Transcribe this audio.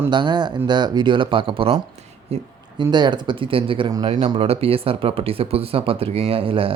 தாங்க இந்த வீடியோவில் பார்க்க போகிறோம். இந்த இடத்த பற்றி தெரிஞ்சுக்கிறதுக்கு முன்னாடி நம்மளோட பிஎஸ்ஆர் ப்ராப்பர்ட்டிஸை புதுசாக பார்த்துருக்கீங்க இல்லை.